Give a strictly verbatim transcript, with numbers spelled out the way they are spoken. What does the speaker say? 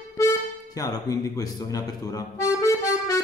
Chiaro? Quindi questo in apertura.